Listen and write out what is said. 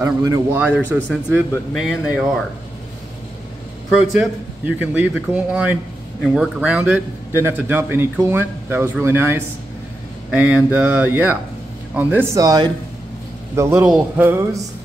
I don't really know why they're so sensitive, but man, they are. Pro tip, you can leave the coolant line and work around it. Didn't have to dump any coolant. That was really nice. And yeah, on this side, the little hose.